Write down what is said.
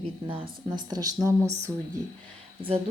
Від нас на страшному суді. За.